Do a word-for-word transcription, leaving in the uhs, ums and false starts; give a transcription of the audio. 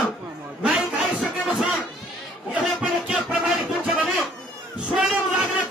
Mic आइसकेपछि यसले पनि के प्रमाणित हुन्छ भने स्वर्णिम लाग्ने।